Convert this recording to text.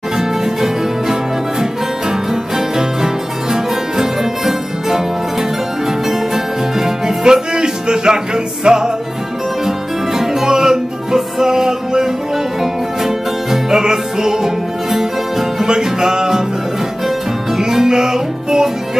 Um fadista já cansado, quando o passado lembrou, abraçou uma guitarra, não pôde.